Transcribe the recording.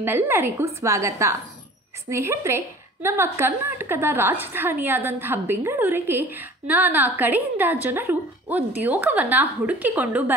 ನಿಮ್ಮೆಲ್ಲರಿಗೂ ಸ್ವಾಗತ. ಸ್ನೇಹಿತರೆ, ನಮ್ಮ ಕರ್ನಾಟಕದ ರಾಜಧಾನಿಯಾದಂತಹ ಬೆಂಗಳೂರಿಗೆ ನಾನಾ ಕಡೆಯಿಂದ ಜನರು ಉದ್ಯೋಗವನ್ನು ಹುಡುಕಿಕೊಂಡು.